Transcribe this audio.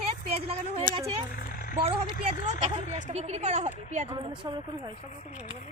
পেঁয়াজ লাগানো হয়ে গেছে, বড় হবে পেঁয়াজগুলো, তখন বিক্রি করা হবে পেঁয়াজগুলো। সব রকমই হয়, সব রকমই হয়।